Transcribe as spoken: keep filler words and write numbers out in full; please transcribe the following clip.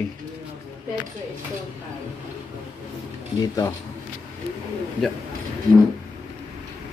Pedro is so tired. Dito. Diyan.